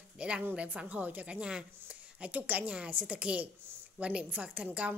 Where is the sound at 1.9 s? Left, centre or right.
Right.